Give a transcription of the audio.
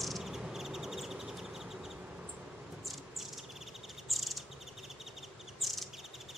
(no speech)